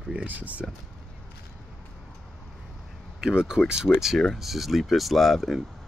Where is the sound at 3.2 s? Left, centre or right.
Centre.